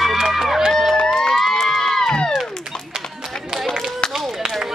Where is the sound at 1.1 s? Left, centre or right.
Centre.